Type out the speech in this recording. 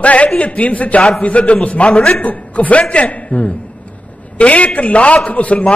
है कि ये 3 से 4% जो मुसलमान हो रहे फ्रेंच हैं। 1 लाख मुसलमान।